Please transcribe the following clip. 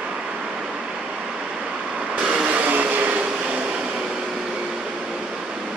(no speech)